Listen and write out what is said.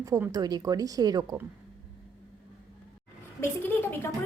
Foam তৈরি করি সেই রকম। বেসিক্যালি এটা বিক্রমপুরের।